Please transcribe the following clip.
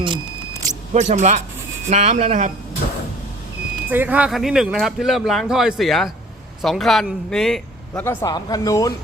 เพื่อชำระน้ำแล้วนะครับ CX-5 คันที่1นะครับที่เริ่มล้างท่อไอเสีย 2 คันนี้แล้วก็ 3 คันนู้น